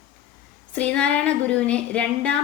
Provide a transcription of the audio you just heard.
ശ്രീനാരായണ ഗുരുവിനെ രണ്ടാം